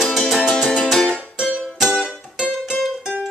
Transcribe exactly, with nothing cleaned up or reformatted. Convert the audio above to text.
(no speech)